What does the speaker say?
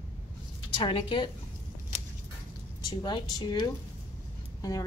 Tourniquet, 2 by 2, and then we're